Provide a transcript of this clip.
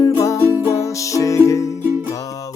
열방과 세계.